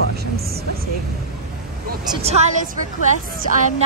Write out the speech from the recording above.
Gosh, I'm sweating. To Tyler's request, I am now.